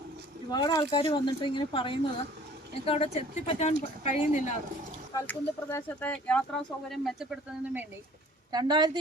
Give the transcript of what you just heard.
ഒരുപാട് ആൾക്കാർ വന്നിട്ട് ഇങ്ങനെ പറയുന്നത് ഞങ്ങൾക്ക് അവിടെ ചെത്തിപ്പറ്റാൻ കഴിയുന്നില്ല. കൽക്കുണ്ട് പ്രദേശത്തെ യാത്രാ സൗകര്യം മെച്ചപ്പെടുത്തുന്നതിന് വേണ്ടി 2000.